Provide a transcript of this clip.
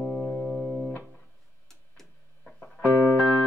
(no speech)